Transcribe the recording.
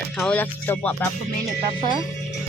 Tahulah kita buat berapa minit berapa.